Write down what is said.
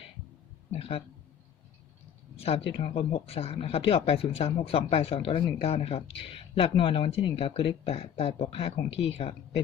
นะครับ30ธันวาคม63นะครับที่ออก803 6282ตัวละ19นะครับ หลักหน่วยรางวัลที่1ครับคือเลข8 8บวก5คงที่ครับเป็น